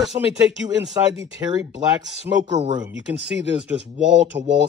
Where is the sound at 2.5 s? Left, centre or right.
Right.